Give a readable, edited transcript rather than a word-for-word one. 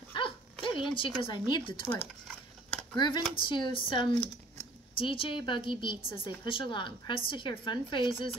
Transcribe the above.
Oh, Vivian, she goes, I need the toy. Grooving to some DJ Buggy beats as they push along. Press to hear fun phrases.